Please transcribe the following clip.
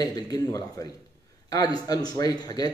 بالجن والعفاريت. قعد يسأله شوية حاجات.